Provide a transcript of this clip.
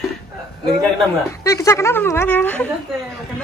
နကစၢ်ကနၣ်မုာ်ဘၣ်, နကစၢ်ကနၣ်တမုာ်ဘၣ်.